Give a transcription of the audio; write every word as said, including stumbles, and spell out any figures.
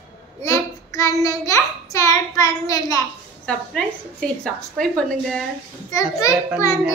Like பண்ணுங்க, share பண்ணுங்க, surprise சரி சப்ஸ்கிரைப் பண்ணுங்க. சப்ஸ்கிரைப் பண்ணுங்க.